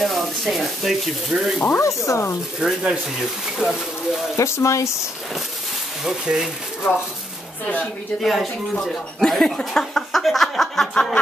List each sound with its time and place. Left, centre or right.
0.0 s speech: centre
1.8 s speech: left
2.6 s speech: centre
4.4 s speech: left
6.0 s speech: centre
6.8 s speech: left
8.2 s speech: centre
9.6 s a sound: centre